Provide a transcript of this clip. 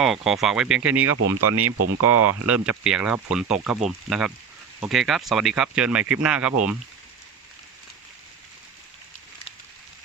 ขอฝากไว้เพียงแค่นี้ครับผมตอนนี้ผมก็เริ่มจะเปียกแล้วครับฝนตกครับผมนะครับโอเคครับสวัสดีครับเจอกันใหม่คลิปหน้าครับผม